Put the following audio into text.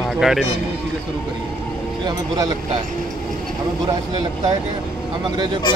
गाड़ी में चीज़ें शुरू करी है, इसलिए हमें बुरा लगता है। हमें बुरा इसलिए लगता है कि हम अंग्रेजों के।